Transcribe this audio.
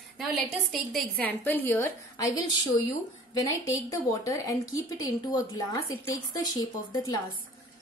Now let us take the example here. I will show you when I take the water and keep it into a glass, it takes the shape of the glass.